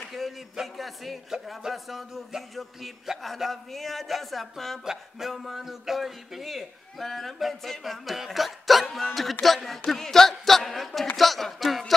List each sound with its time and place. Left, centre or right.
0.1 s a man's voice: centre